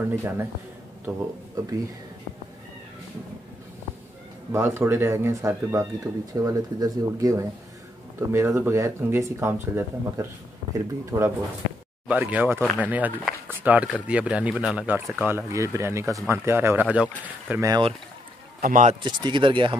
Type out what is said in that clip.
पढ़ने जाना है। तो अभी बाल थोड़े रह गए हैं सर पे, बाकी तो पीछे वाले तो इधर से उड़ गए हुए हैं। तो मेरा तो बगैर कंघे से काम चल जाता है, मगर फिर भी थोड़ा बहुत बाहर गया हुआ था और मैंने आज स्टार्ट कर दिया बिरयानी बनाना। घर से कॉल आ गई, बिरयानी का सामान तैयार है और आ जाओ। फिर मैं और अमाद चिश्ती किधर गया?